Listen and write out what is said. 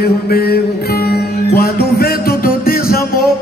Meu, quando o vento do desamor.